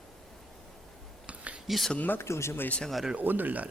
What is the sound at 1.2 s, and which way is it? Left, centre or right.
Whispering, right.